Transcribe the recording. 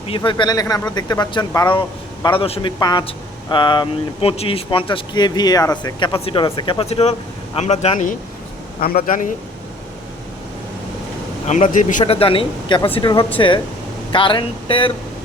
PFI panel এখানে আপনারা দেখতে পাচ্ছেন 12, 12.5, 25, 50 কেভিএআর আছে, ক্যাপাসিটর আছে। ক্যাপাসিটর আমরা যে বিষয়টা জানি, ক্যাপাসিটর হচ্ছে কারেন্টের।